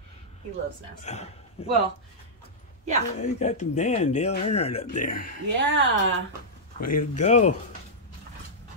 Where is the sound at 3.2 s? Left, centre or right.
Left.